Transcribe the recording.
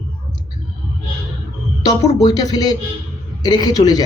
তপন বইটা ফেলে রেখে চলে যায়।